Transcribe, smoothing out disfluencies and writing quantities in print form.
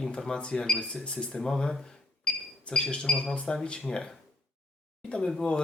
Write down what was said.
Informacje jakby systemowe. Coś jeszcze można ustawić? Nie. I to by było.